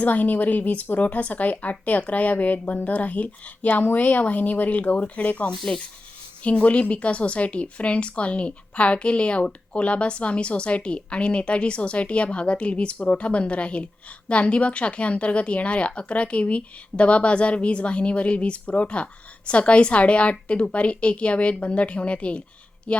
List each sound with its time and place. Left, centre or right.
0.0 s speech: left